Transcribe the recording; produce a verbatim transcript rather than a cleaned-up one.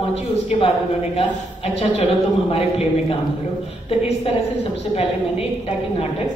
पहुंची, उसके बाद उन्होंने कहा अच्छा चलो तुम हमारे प्ले में काम करो। तो इस तरह से सबसे पहले मैंने इप्टा के नाटक।